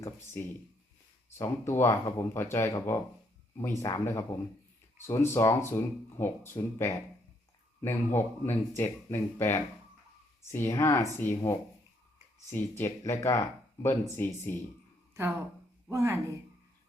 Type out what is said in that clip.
กับ4 สองตัวครับผมพอใจครับว่ามี3เลยครับผม 02 06 08 16 17 18 45 46 47 และก็เบิ้ล44 เท่าว่าหันนี่